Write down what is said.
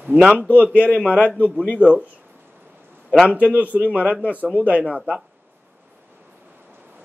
નામ તો અત્યારે મહારાજનું ભૂલી ગયો, રામચંદ્ર સુરી મહારાજના સમુદાયના હતા.